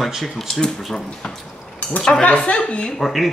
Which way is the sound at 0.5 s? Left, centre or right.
Centre.